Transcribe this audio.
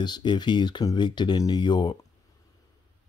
If he is convicted in New York.